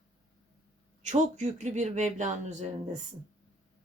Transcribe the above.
Çok yüklü bir meblağın üzerindesin.